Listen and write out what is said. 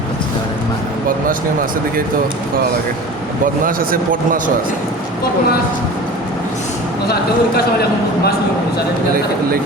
বদমাস নিয়ম আছে দেখেই তো করা লাগে। বদমাস আছে, পটমাসও আছে। বদমাস। পরীক্ষার সময় এখন বদমাস নিয়ম অনুসারে। লিখে।